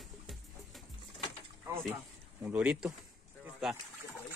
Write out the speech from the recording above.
Sí, un lorito. Aquí está.